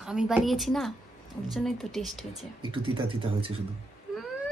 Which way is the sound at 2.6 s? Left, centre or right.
Centre.